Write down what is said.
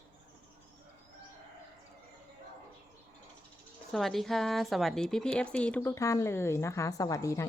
สวัสดีค่ะ สวัสดีพี่พี่ FC ทุกท่านเลยนะคะ สวัสดีทั้ง